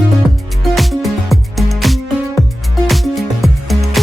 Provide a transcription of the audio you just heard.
(no speech)